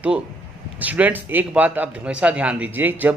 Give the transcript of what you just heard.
तो स्टूडेंट्स एक बात आप हमेशा ध्यान दीजिए, जब